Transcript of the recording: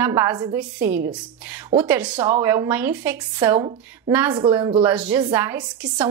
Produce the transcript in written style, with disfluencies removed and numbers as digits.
Na base dos cílios. O terçol é uma infecção nas glândulas de Zeiss, que são